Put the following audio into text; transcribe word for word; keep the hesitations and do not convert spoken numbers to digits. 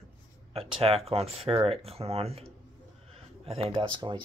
Attack on Ferric one. I think that's going to